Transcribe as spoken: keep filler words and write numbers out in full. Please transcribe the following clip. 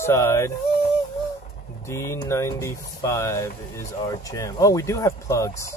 Side D ninety-five is our jam. Oh, we do have plugs.